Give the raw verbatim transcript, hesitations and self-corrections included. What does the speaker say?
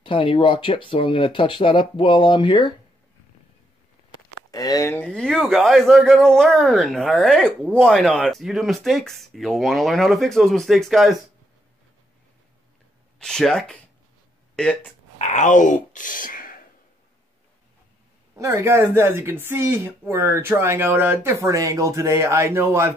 Tiny rock chip, so I'm gonna touch that up while I'm here. And you guys are gonna learn, all right? Why not? You do mistakes, you'll wanna learn how to fix those mistakes, guys. Check it out. All right, guys, as you can see, we're trying out a different angle today. I know I've